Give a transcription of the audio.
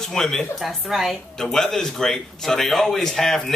Women. That's right. The weather is great, so they always have.